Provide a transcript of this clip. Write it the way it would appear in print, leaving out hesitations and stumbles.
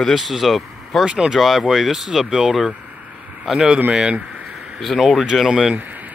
This is a personal driveway. This is a builder. I know the man. He's an older gentleman.